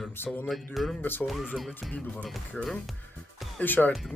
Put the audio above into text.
Salona gidiyorum ve salonun üzerindeki biblolara bakıyorum. İşaretledim.